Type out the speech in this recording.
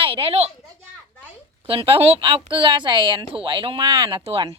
ได้ลูก ขึ้นไปฮุบเอาเกลือใส่อันถ้วยลงมาน่ะตวน